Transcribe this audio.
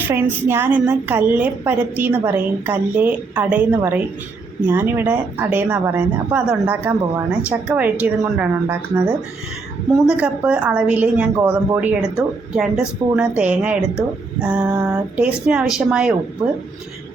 Friends, ഞാനിന്ന് കല്ലേ പരത്തി എന്ന് പറയും, കല്ലേ അടയെന്ന് പറയും. ഞാനിവിടെ അടയെന്നാണ് പറയുന്നത്. അപ്പോൾ അതുണ്ടാക്കാൻ പോവാണ്. ചക്ക വഴറ്റിയതും കൊണ്ടാണ് ഉണ്ടാക്കുന്നത്. 3 കപ്പ് അളവിൽ ഞാൻ ഗോതമ്പ് പൊടി എടുത്തു, 2 സ്പൂണ് തേങ്ങ എടുത്തു, ടേസ്റ്റിന് ആവശ്യമായ ഉപ്പ്.